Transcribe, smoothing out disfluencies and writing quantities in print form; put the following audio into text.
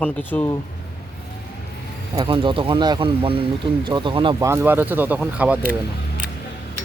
এখন যতক্ষণ না এখন মানে নতুন যতক্ষণ না বাঁধ বার হচ্ছে ততক্ষণ খাবার দেবে না।